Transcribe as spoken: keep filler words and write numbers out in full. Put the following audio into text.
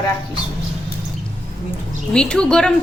રાખીશું. મીઠું ગરમ.